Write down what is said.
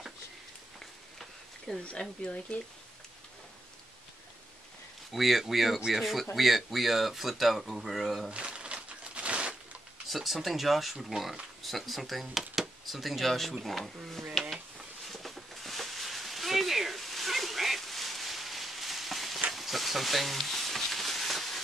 Because I hope you like it. We flipped out over something Josh would want. Something Josh would want. Hi there, I'm Rex. Something.